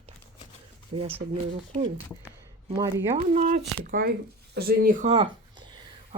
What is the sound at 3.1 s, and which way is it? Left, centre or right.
Speech, right.